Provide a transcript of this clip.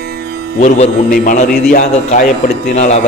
ஒருவர் உன்னை மனரீதியாக காயப்படுத்தினால்.